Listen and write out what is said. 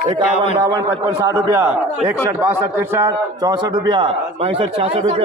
51 52 55 60 रुपया, 61 62 63 64 रुपया, 65 66 रुपया।